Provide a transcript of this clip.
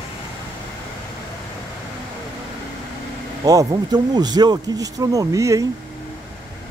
Ó, vamos ter um museu aqui de astronomia, hein?